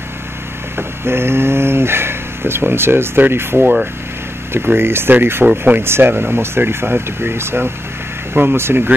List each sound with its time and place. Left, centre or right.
0.7 s speech: right